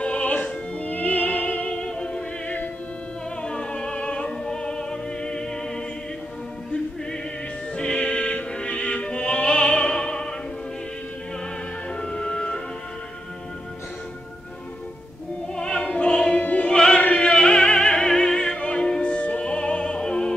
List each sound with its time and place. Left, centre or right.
0.0 s opera: left
3.4 s opera: centre
7.7 s music: centre
12.0 s music: centre
15.5 s opera: centre
16.7 s chant: centre
17.0 s opera: left